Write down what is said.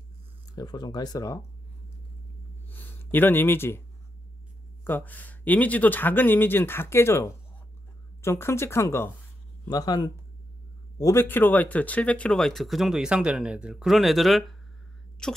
옆으로 좀 가 있어라. 이런 이미지. 그러니까 이미지도 작은 이미지는 다 깨져요. 좀 큼직한 거, 막 한 500KB, 700KB 그 정도 이상 되는 애들, 그런 애들을.